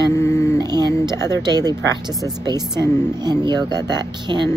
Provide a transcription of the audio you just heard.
And other daily practices based in yoga that can